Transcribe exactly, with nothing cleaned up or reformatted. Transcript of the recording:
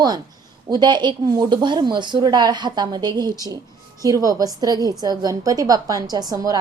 पण उद्या एक मुठभर मसूर डाळ हातामध्ये घ्यायची, हिरवं वस्त्र घ्यायचं, गणपती बाप्पांच्या समोर.